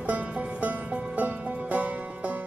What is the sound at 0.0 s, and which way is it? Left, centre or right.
Music, right.